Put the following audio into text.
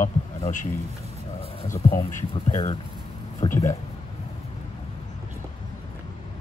Up. I know she has a poem she prepared for today.